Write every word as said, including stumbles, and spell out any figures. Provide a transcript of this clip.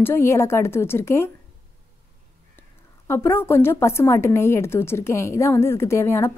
கொஞ்சம் ஏலக்காய் எடுத்து வச்சுருக்கேன். அப்புறம் கொஞ்சம் பசுமாட்டு நெய் எடுத்து வச்சுருக்கேன். இதான் வந்து இதுக்கு தேவையான.